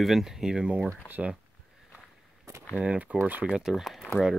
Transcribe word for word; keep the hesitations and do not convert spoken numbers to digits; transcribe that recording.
Moving even more. So, and then of course we got the rudder.